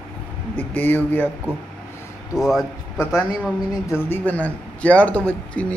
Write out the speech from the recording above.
दिख गई होगी आपको। तो आज पता नहीं मम्मी ने जल्दी बना, 4 तो बजती नहीं।